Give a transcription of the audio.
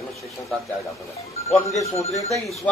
Administration का क्या इरादा है। और हम ये सोच रहे थे इस बार।